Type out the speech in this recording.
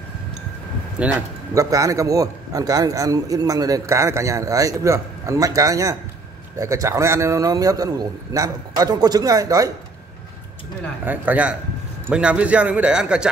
Đây này, gắp cá này các bố ơi, ăn cá này, ăn ít măng này, cá này cả nhà. Đấy, thấy chưa? Ăn mạnh cá này nhá. Để cả chảo này ăn nó mới hấp dẫn. Ủa, nát ở trong có trứng này, đấy. Đấy, cả nhà. Mình làm video mình mới để ăn cả chảo.